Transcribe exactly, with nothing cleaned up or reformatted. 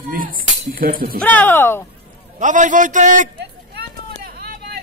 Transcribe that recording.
Nichts die Kräfte zu sparen. Brawo! Dawaj, Wojtek!